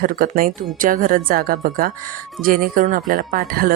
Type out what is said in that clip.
हरकत नाही. तुमच्या घरात जागा बघा, जेणेकरून आपल्याला पाट.